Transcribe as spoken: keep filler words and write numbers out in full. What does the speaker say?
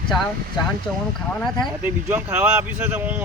ચા ચા ને ચવાણું ખાવા ના થાય? હા, તે બીજો આમ ખાવા આપ્યું છે ચવાણું.